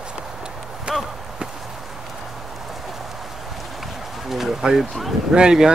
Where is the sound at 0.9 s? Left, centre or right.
Centre.